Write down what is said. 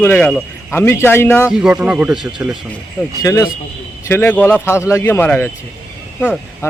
চলে গেল। আমি চাই না। কি ঘটনা ঘটেছে ছেলের সঙ্গে? ছেলে গলা ফাঁস লাগিয়ে মারা গেছে। হ্যাঁ, আর।